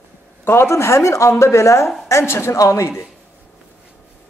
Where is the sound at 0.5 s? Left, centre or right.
Left.